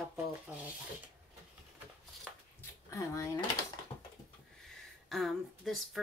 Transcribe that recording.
Couple of eyeliners. This